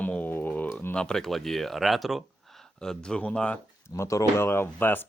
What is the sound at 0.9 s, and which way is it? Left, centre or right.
Speech, centre.